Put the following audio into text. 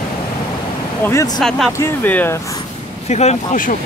On vient de se manquer, mais c'est quand même trop chaud.